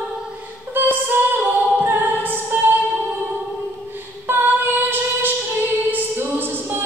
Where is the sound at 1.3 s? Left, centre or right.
Right.